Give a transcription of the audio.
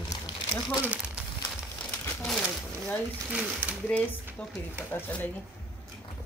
ये खोल, खोलना ही पड़ेगा, इसकी ग्रेस तो फिर ही पता चलेगी।